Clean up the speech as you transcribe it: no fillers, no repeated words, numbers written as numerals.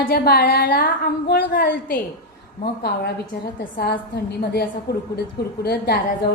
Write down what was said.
माझ्या बाळाला आंघोळ घालते. मग कावळा बिचारा तसाच थंडीमध्ये असा कुडकुडत कुडकुडत दाराजवळ.